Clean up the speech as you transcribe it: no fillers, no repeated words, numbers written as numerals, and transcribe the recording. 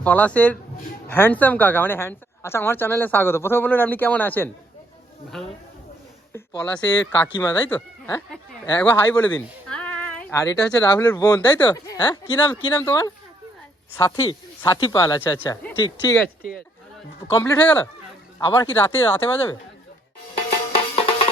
পলাশের হ্যান্ডসাম কাকা, মানে হ্যান্ডসাম। আচ্ছা, আমার চ্যানেলে স্বাগত। প্রথমে বলুন, আপনি কেমন আছেন? পলাশের কাকিমা, তাই তো? হ্যাঁ, একবার হাই বলে দিন। আর এটা হচ্ছে রাহুলের বোন, তাই তো? হ্যাঁ, কি নাম তোমার? সাথী, সাথী পাল। আচ্ছা আচ্ছা, ঠিক ঠিক আছে, ঠিক আছে। কমপ্লিট হয়ে গেল? আবার কি রাতে রাতে বাজাবে?